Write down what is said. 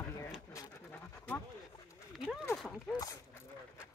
You don't have a phone case?